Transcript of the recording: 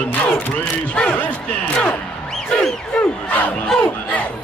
Another Braves first down.